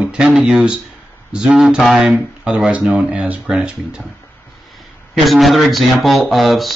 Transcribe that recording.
We tend to use Zulu time, otherwise known as Greenwich Mean Time. Here's another example of